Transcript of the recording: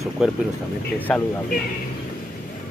Nuestro cuerpo y nuestra mente saludable.